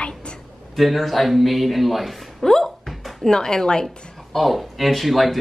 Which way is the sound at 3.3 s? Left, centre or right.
Left.